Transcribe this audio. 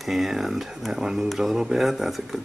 And that one moved a little bit. That's a good